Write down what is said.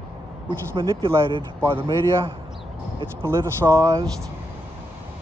Which is manipulated by the media. It's politicised.